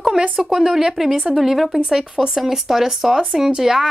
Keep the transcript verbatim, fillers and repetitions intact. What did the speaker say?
No começo, quando eu li a premissa do livro, eu pensei que fosse uma história só assim de ah,